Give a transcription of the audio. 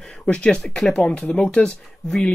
which just clip onto the motors. Really